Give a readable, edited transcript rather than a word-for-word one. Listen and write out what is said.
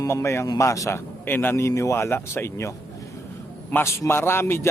Mamamayang masa eh naniniwala sa inyo. Mas marami.